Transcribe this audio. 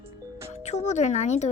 초보들 난이도.